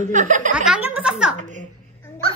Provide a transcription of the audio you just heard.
아, 안경도 썼어.